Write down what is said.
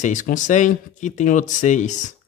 6 com 100, aqui tem outro 6.